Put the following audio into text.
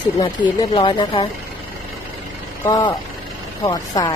10 นาทีเรียบร้อยนะคะ ก็ ถอดฝา